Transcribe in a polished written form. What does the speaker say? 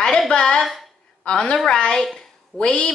Right above, on the right, way